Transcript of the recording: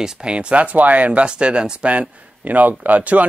Paints. That's why I invested and spent, you know,